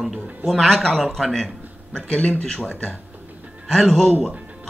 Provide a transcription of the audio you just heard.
غندور ومعاك على القناة، ما اتكلمتش وقتها. هل هو؟